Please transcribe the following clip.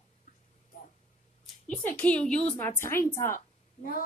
You said, can you use my tank top? No.